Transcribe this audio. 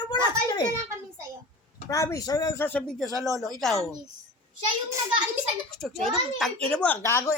Babalik na lang kami sa'yo. Promise, ano sasabihin niyo sa lolo? Ikaw. Promise. Siya yung nag-aano sa Sino, tang ina mo, gago.